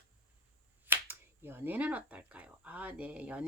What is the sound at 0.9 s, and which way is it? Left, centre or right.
Speech, right.